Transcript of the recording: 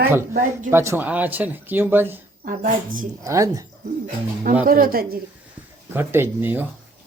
પાછું આ છે ને, કયું બાજ? આ બાજ છે. આ જ ને. આમ કરો તો જરીક. ઘટે જ નહીં હો.